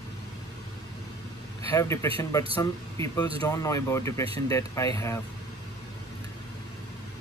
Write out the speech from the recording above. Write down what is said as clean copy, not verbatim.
Have depression, but some people don't know about depression that I have.